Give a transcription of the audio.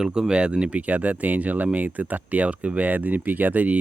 വേദനിപ്പിക്കാതെ, തേനീച്ചകളുടെ മേത്ത് തട്ടി അവർക്ക് വേദനിപ്പിക്കാത്ത.